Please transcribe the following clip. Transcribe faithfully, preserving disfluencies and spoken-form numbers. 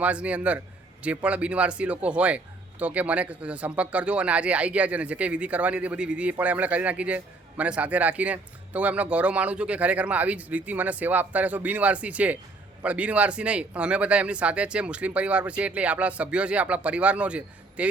સમાજની અંદર જે પણ બિનવારસી લોકો હોય તો કે મને સંપર્ક કરજો. અને આજે આવી ગયા છે અને જે કંઈ વિધિ કરવાની હતી બધી વિધિ પણ એમણે કરી નાખી છે મને સાથે રાખીને. તો હું એમનો ગૌરવ માનું છું કે ખરેખરમાં આવી જ રીતે મને સેવા આપતા રહેશો. બિનવારસી છે પણ બિનવારસી નહીં, પણ અમે બધા એમની સાથે જ છે. મુસ્લિમ પરિવાર છે એટલે આપણા સભ્યો છે, આપણા પરિવારનો છે તેવી.